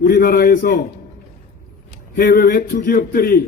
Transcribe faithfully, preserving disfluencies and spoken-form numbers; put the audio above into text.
우리나라에서 해외 외투 기업들이.